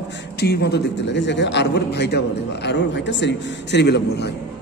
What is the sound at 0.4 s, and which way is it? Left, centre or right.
A man's voice, left.